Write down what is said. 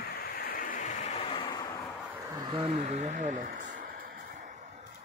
Дальний dagi holat.